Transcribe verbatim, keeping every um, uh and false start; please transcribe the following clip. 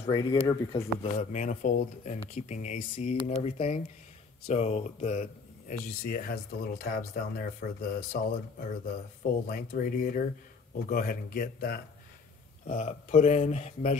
Radiator because of the manifold and keeping A C and everything. So the, as you see, it has the little tabs down there for the solid or the full length radiator. We'll go ahead and get that, uh, put in, measure.